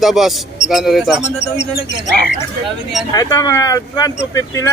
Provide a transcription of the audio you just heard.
Ito boss, gano'n rito? Ito mga Alpran, 250 lang.